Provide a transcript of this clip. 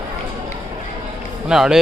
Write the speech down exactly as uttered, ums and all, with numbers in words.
ಮನೆ ಹಳೆ.